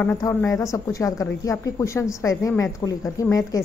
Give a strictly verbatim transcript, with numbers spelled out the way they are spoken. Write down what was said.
था और नया था सब कुछ याद कर रही थी। आपके क्वेश्चंस रहते हैं मैथ को लेकर के, मैथ कैसे।